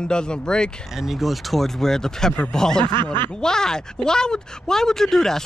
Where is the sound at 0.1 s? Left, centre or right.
Left.